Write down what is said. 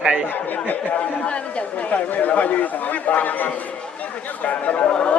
ไทย มาจากไทย ใช่ไม่ค่อยอยู่อีสาน